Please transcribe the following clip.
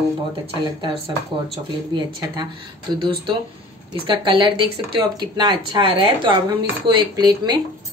बहुत अच्छा लगता है और सबको, और चॉकलेट भी अच्छा था। तो दोस्तों इसका कलर देख सकते हो आप कितना अच्छा आ रहा है। तो अब हम इसको एक प्लेट में।